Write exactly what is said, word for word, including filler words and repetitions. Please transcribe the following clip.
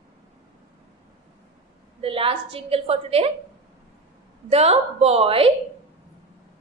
The last jingle for today. The boy.